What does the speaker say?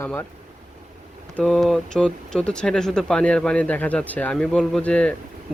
আমার। তো চতুর্থ সাইডে শুধু পানি আর পানি দেখা যাচ্ছে। আমি বলবো যে।